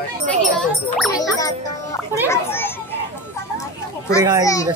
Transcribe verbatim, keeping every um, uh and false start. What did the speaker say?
これがいい。